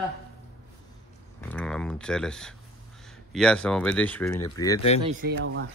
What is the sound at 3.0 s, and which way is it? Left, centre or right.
Speech, centre.